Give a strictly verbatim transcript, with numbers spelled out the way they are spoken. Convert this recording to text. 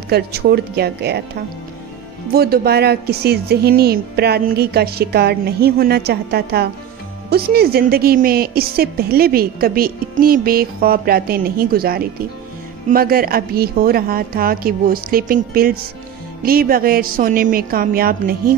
कर छोड़ दिया गया था। वो दोबारा किसी ज़हनी परांदगी का शिकार नहीं होना चाहता था। उसने ज़िंदगी में इससे पहले भी कभी इतनी बेख्वाब रातें नहीं गुजारी थी, मगर अब ये हो रहा था कि वो स्लीपिंग पिल्स लिए बगैर सोने में कामयाब नहीं।